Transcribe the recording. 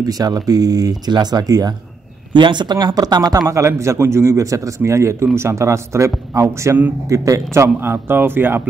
Bisa lebih jelas lagi ya. Yang setengah pertama-tama kalian bisa kunjungi website resminya, yaitu nusantara-auction.com, atau via